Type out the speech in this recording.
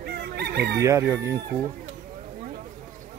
El diario aquí en Cuba.